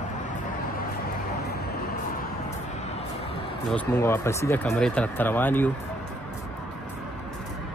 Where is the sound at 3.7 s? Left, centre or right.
Centre.